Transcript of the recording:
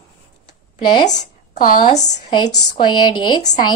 Plus cos h squared x sin.